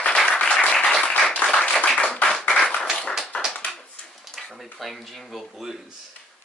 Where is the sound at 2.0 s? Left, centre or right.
Left.